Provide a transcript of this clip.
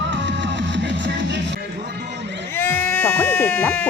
তখনই দেখলাম।